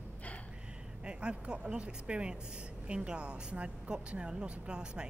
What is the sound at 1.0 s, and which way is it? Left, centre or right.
A man's voice, centre.